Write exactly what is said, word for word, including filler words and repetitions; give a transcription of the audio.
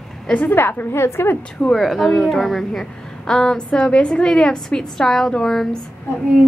This is the bathroom. Hey, let's give a tour of the little Oh, yeah. dorm room here. Um, so basically they have suite style dorms. That means.